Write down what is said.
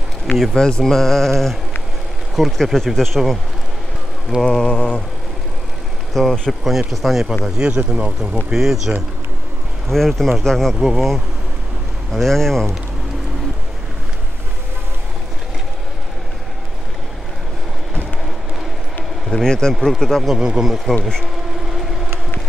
I wezmę kurtkę przeciwdeszczową, bo to szybko nie przestanie padać. Jeżdżę tym autem, chłopie, jeżdżę. Wiem, że ty masz dach nad głową, ale ja nie mam. Gdyby nie ten próg, to dawno bym go myknął już.